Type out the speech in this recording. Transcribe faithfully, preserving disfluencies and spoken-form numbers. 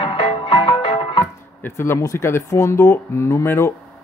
Esta es la música de fondo número.